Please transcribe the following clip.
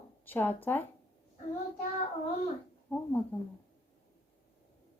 Çağatay. Ama daha olmadı. Olmadı mı?